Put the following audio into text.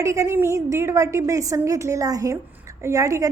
या ठिकाणी मी 1.5 वाटी बेसन घेतलेलं आहे. या ठिकाणी.